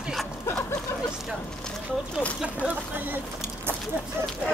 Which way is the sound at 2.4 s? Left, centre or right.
Right.